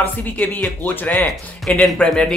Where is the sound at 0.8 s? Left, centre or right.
Left.